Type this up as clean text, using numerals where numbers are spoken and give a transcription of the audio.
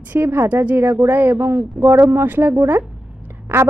ভাজা জিরা গুঁড়া এবং গরম মশলা গুঁড়া। আবার।